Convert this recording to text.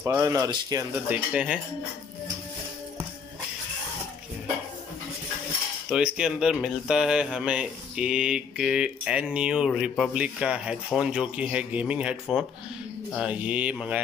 और इसके अंदर देखते हैं तो इसके अंदर मिलता है हमें एक NU Republic का हेडफोन, जो कि है गेमिंग हेडफोन। ये मंगाया।